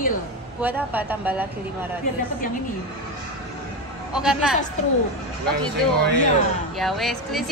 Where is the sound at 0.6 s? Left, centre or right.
Centre.